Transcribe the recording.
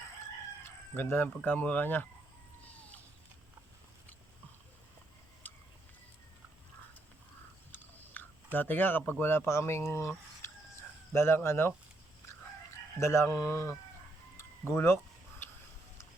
Ganda ng pagkamura niya. Dati nga kapag wala pa kaming dalang gulok.